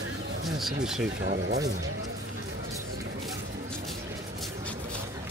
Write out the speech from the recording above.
Yeah, somebody saved right away.